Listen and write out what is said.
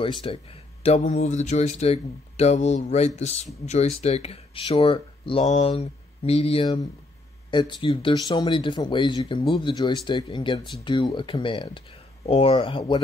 Joystick. Double move the joystick, double right the joystick, short, long, medium. There's so many different ways you can move the joystick and get it to do a command. Or what.